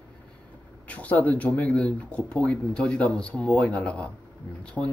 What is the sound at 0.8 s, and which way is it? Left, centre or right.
Speech, centre.